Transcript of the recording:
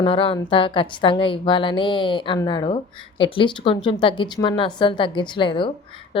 అంతా ఖచ్చితంగా ఇవ్వాలని అన్నాడు. అట్లీస్ట్ కొంచెం తగ్గించమన్నా అస్సలు తగ్గించలేదు.